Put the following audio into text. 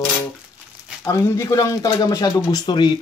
Ang hindi ko lang talaga masyado gusto rito.